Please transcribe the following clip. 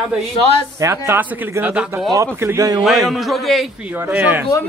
Aí. Só É a taça que ele ganhou da Copa que ele ganhou. Mas eu não joguei, filho. Não jogou,